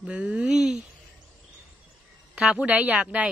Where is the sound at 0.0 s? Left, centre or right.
Centre.